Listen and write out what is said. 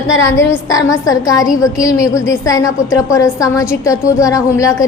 સુરતના રાંદેર વિસ્તારમાં સરકારી વકીલ મેહુલ દેસાઈના પુત્ર પર અસામાજિક તત્વો દ્વારા હુમલા કરી.